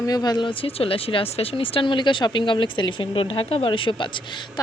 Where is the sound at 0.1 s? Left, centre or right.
Left.